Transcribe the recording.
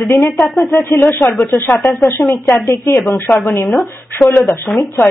দিনের তাপমাত্রা ছিল সর্বোচ্চ 27.4 ডিগ্রি এবং সর্বনিম্ন 16.6।